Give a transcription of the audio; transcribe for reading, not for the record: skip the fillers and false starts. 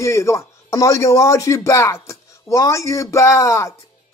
Come on. I'm always gonna want you back. Want you back.